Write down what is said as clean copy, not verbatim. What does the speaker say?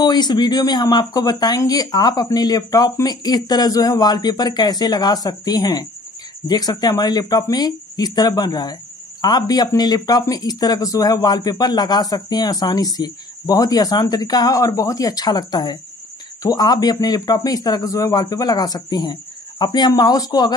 तो इस वीडियो में हम आपको बताएंगे आप अपने लैपटॉप में इस तरह जो है वॉलपेपर कैसे लगा सकते हैं। देख सकते हैं हमारे लैपटॉप में इस तरह बन रहा है। आप भी अपने लैपटॉप में इस तरह का जो है वॉलपेपर लगा सकते हैं आसानी से। बहुत ही आसान तरीका है और बहुत ही अच्छा लगता है। तो आप भी अपने लैपटॉप में इस तरह का जो है वॉलपेपर लगा सकते हैं। अपने हम माउस को अगर